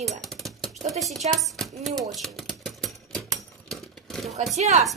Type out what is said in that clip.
Что-то сейчас не очень. Ну хотя,